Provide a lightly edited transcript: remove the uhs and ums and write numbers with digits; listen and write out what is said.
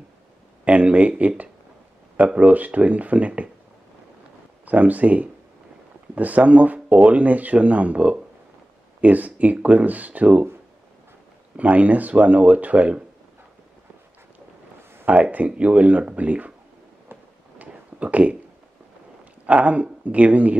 and may it approach to infinity. Some say the sum of all natural number is equals to minus 1 over 12. I think you will not believe. Okay, I'm giving you.